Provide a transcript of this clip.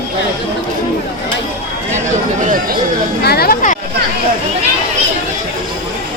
माझा बघ.